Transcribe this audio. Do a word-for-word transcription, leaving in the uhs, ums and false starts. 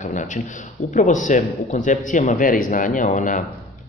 Način. Upravo se u koncepcijama vere i znanja ona